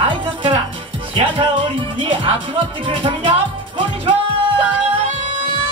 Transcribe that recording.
挨拶からシアターオリンズに集まってくれたみんな、こんにちは。